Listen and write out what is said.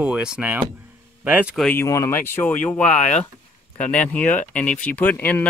This now. Basically, you want to make sure your wire come down here, and if you put in